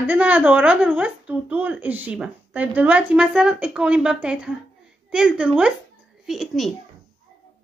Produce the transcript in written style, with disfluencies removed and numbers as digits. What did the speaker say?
عندنا دوران الوسط وطول الجيبة. طيب دلوقتي مثلا القوانين بقى بتاعتها تلت الوسط في 2.